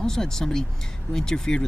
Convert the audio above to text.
Also had somebody who interfered with.